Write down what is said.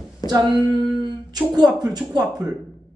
짠! 초코와플, 초코와플.